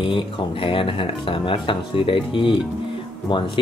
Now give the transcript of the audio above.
นี้ของแท้นะฮะ สามารถสั่งซื้อได้ที่ มอน